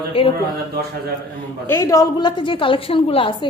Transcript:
এরকম। 15,000, 10,000 এমন বাজেট। এই ডলগুলোতে যে কালেকশনগুলো আছে।